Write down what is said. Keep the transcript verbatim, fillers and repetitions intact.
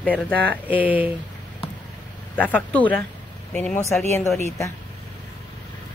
¿Verdad? Eh, la factura. Venimos saliendo ahorita.